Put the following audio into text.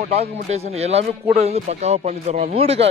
Documentation எல்லாமே கூட இருந்து பக்காவாக பண்ணி தரோம். வீடு.